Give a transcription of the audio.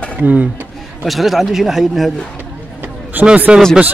فاش خرجت عندي جينا حيدنا هذا. شنو السبب باش؟